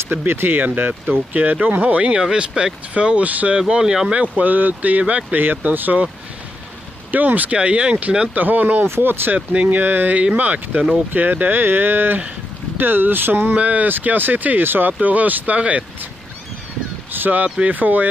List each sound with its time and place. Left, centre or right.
0.1 s speech: right
1.3 s speech: right
3.5 s speech: centre
4.2 s speech: right
7.1 s speech: right
7.5 s speech: right
8.4 s speech: right
8.8 s speech: right
9.5 s speech: right
9.8 s speech: right
10.1 s speech: right
13.5 s speech: right
13.8 s speech: right
17.1 s speech: right